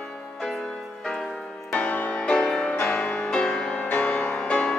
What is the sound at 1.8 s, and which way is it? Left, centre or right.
Music, left.